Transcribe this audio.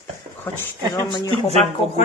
Chodź tu do mnie, chłopaku.